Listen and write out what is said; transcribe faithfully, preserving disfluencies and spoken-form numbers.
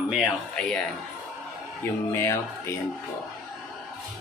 Milk, ayan. Yung milk, ayan po.